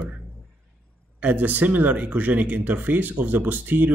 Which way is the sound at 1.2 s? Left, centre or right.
Right.